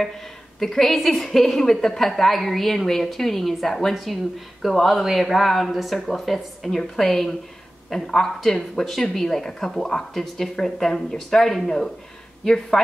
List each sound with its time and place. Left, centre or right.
0.6 s a woman's voice: centre